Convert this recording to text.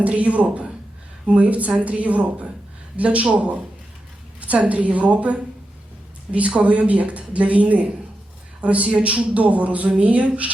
Центрі Європи. Ми в центрі Європи. Для чого в центрі Європи військовий об'єкт? Для війни. Росія чудово розуміє, що